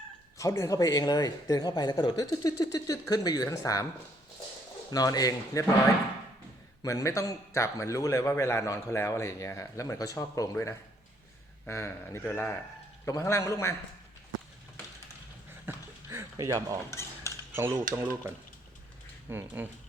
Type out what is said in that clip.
เขาเดินเข้าไปเองเลย เดินเข้าไปแล้วกระโดดจึ๊ดจึ๊ดจึ๊ดจึ๊ดจึ๊ดขึ้นไปอยู่ชั้น3นอนเองเรียบร้อย เหมือนไม่ต้องจับเหมือนรู้เลยว่าเวลานอนเขาแล้วอะไรอย่างเงี้ยฮะแล้วเหมือนเขาชอบกรงด้วยนะ อันนี้เบลล่าลงมาข้างล่างมาลูกมา ไม่ยอมออก ต้องลูบต้องลูบก่อน อืมอืม